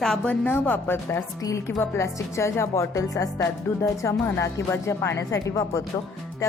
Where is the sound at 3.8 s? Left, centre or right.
Left.